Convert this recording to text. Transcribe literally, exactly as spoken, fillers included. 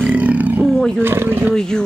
Ой-ой-ой-ой-ой.